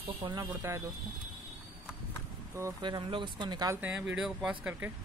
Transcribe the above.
इसको खोलना पड़ता है दोस्तों। तो फिर हम लोग इसको निकालते हैं वीडियो को पॉज करके।